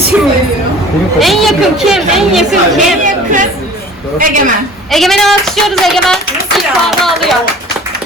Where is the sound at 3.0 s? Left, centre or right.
Right.